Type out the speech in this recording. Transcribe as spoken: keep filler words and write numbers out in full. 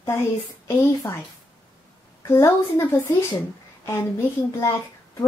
That is a five, closing the position and making black.